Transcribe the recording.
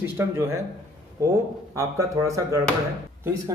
System जो है वो आपका थोड़ा सा गड़बड़ है। तो इस